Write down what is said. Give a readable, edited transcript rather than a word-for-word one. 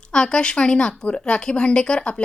आकाशवाणी नागपूर, राखी भांडेकर आपल्या.